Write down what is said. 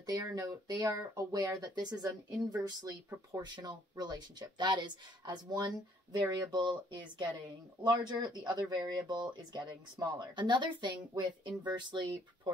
They are aware that this is an inversely proportional relationship. That is, as one variable is getting larger, the other variable is getting smaller. Another thing with inversely